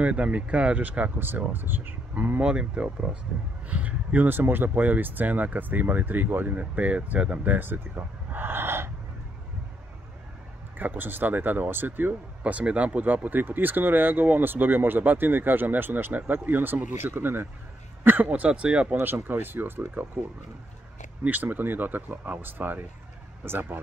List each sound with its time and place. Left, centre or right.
0.0 s speech: right
1.2 s speech: right
2.4 s speech: right
10.8 s speech: right
18.5 s speech: right
18.9 s speech: right
21.2 s speech: right